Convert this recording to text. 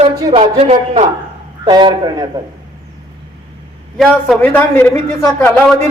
प्रकारची राज्यघटना तयार करण्यात आली. या संविधान निर्मितीचा कालावधी.